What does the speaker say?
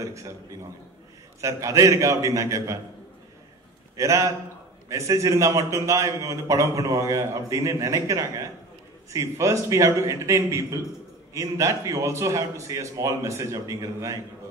இருக்கு சார் அப்படின்னுவாங்க. சார் கதை இருக்கா அப்படின்னு நான் கேட்பேன். ஏன்னா மெசேஜ் இருந்தா மட்டும்தான் இவங்க வந்து படம் பண்ணுவாங்க அப்படின்னு நினைக்கிறாங்க. See, first we have to entertain people. In that we also have to say a small message அப்படிங்கிறது தான் எங்களோட.